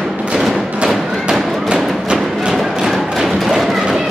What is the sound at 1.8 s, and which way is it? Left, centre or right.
Music, centre.